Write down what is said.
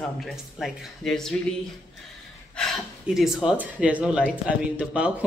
I'm dressed. Like, there's really, it is hot, there's no light. I mean, the balcony.